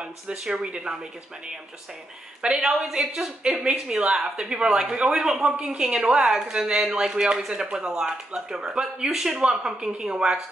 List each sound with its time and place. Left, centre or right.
0.0 s speech: centre
2.4 s speech: centre